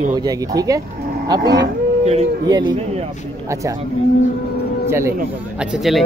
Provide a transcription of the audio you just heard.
हो जाएगी, ठीक है। अपनी ये ली, अच्छा चले, अच्छा चले।